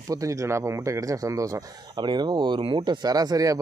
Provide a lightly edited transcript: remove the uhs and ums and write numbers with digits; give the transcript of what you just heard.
35 to 40 மூட்டை கிடைச்சா சந்தோஷம். அப்படிங்கிறப்ப ஒரு மூட்டை சராசரியாக.